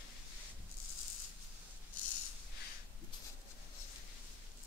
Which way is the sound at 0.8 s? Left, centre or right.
Left.